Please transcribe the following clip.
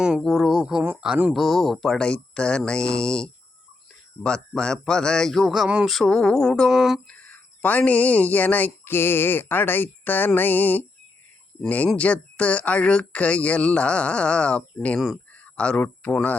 உருகும் அன்பு படைத்தனை. பத்ம பதயுகம் சூடும் பணி எனக்கே அடைத்தனை. நெஞ்சத்து அழுக்க எல்லாம் நின் அருட்புண.